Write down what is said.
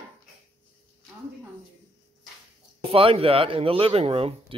Find that in the living room.